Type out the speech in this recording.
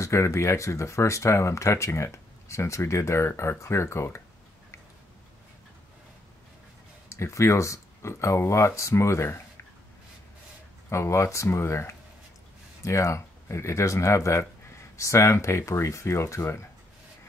Is going to be actually the first time I'm touching it since we did our clear coat. It feels a lot smoother. A lot smoother. Yeah, it doesn't have that sandpapery feel to it.